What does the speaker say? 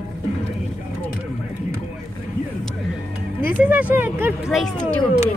This is actually a good place to do a video.